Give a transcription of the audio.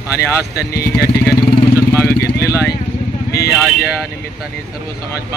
आणि आज त्यांनी या ठिकाणी उपोषण मागं घेतलेलं आहे. मी आज या निमित्ताने सर्व समाज.